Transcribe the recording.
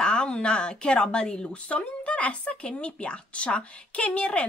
Una che roba di lusso, mi interessa che mi piaccia, che mi renda.